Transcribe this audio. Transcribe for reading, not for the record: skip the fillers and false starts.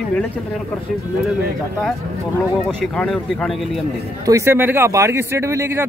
मेले चल रहे हैं, कृषि मेले में जाता है और लोगों को सिखाने और दिखाने के लिए हम देते हैं। तो इससे मेरे को बाहर की स्टेट भी लेके जाते?